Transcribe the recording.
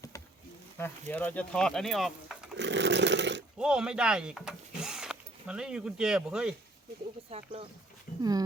นะเดี๋ยวเราจะถอดอันนี้ออก โอ้ ไม่ได้อีก มันไม่มีกุญแจบ่เฮ้ย มีแต่อุปสรรคเนาะ